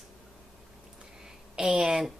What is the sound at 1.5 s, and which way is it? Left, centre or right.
Speech, right.